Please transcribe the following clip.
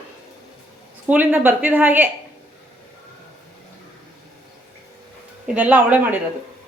ಸ್ಕೂಲಿಂದ ಬರ್ತಿದ್ದ ಹಾಗೆ ಇದೆಲ್ಲ ಅವಳೇ ಮಾಡಿರೋದು.